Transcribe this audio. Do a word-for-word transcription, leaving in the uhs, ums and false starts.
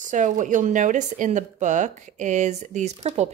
So what you'll notice in the book is these purple